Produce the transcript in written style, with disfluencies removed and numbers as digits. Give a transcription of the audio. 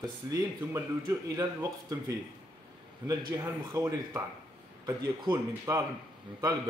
تسليم ثم اللجوء إلى الوقف التنفيذ. هنا الجهة المخولة للطعن قد يكون من طالب.